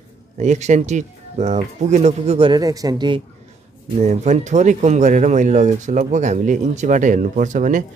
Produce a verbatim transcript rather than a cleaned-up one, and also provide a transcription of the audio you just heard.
एक सेन्टी पुग्यो नपुग्यो गरेर एक सेन्टी पनि थोरै कम गरेर मैले लगेको छु। लगभग हामीले इन्चीबाट हेर्नुपर्छ भने।